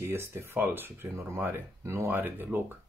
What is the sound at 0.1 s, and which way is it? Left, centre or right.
Speech, right.